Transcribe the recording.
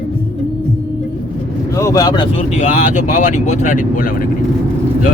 જો ભાઈ, આપણા સુરતીઓ આ જો બાવાની બોથરાટી જ બોલાવે નીકળી. જો.